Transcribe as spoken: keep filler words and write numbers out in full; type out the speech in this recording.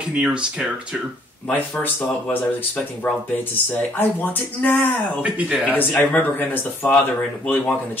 Kinnear's character. My first thought was I was expecting Ralph Bates to say, "I want it now!" Yeah. Because I remember him as the father in Willy Wonka and the